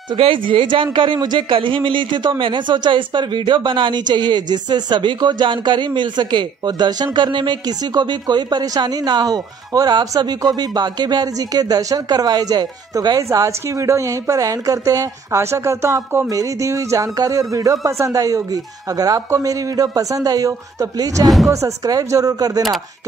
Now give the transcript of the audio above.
तो गाइज ये जानकारी मुझे कल ही मिली थी, तो मैंने सोचा इस पर वीडियो बनानी चाहिए जिससे सभी को जानकारी मिल सके और दर्शन करने में किसी को भी कोई परेशानी ना हो और आप सभी को भी बांके बिहारी जी के दर्शन करवाए जाए। तो गाइज आज की वीडियो यहीं पर एंड करते हैं। आशा करता हूँ आपको मेरी दी हुई जानकारी और वीडियो पसंद आई होगी। अगर आपको मेरी वीडियो पसंद आई हो तो प्लीज़ चैनल को सब्सक्राइब जरूर कर देना।